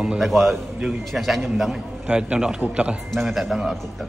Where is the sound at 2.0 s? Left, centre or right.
Centre.